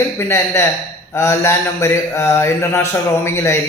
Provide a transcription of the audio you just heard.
പിന്നെ എന്റെ land number international റോമിങ്ങിലായിരിക്കും.